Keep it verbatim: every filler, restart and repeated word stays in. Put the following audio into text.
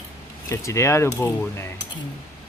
食一个仔就无运的。嗯。